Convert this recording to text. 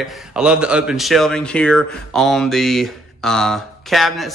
I love the open shelving here on the cabinets.